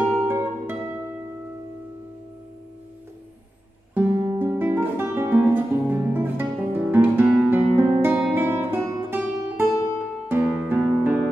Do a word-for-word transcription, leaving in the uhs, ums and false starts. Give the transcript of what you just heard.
(no speech)